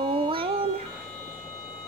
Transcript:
When.